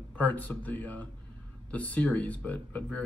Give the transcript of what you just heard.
Parts of the series, but very